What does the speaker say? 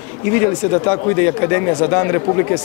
I vidjeli ste da tako ide i Akademija za Dan Republike.